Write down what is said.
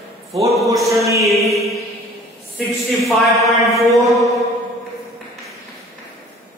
Fourth question is 65.4.